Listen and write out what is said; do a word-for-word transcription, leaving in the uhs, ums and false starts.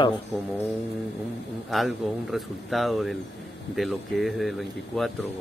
Como un, un, un, algo, un resultado del, de lo que es del veinticuatro.